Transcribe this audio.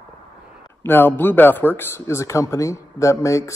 Now, Blue Bathworks is a company that makes